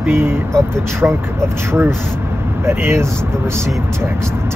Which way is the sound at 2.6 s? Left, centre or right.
Right.